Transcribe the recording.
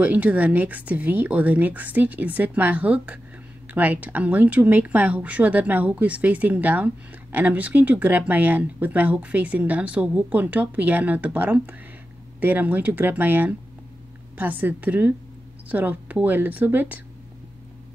Go into the next V or the next stitch, insert my hook. Right, I'm going to make my hook sure that my hook is facing down, and I'm just going to grab my yarn with my hook facing down. So hook on top, yarn at the bottom. Then I'm going to grab my yarn, pass it through, sort of pull a little bit.